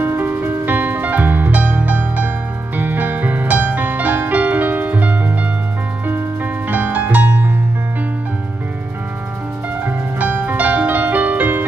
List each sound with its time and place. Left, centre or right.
0.0 s music: right
9.8 s music: right